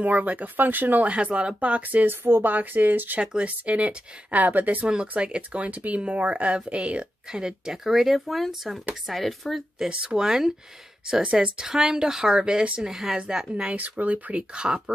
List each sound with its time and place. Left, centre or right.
0.0 s speech: right
2.0 s speech: right
3.4 s speech: right
4.8 s speech: right; by 9.8 s centre
9.8 s speech: centre
11.6 s speech: centre
12.9 s speech: centre
13.7 s speech: right
14.5 s speech: centre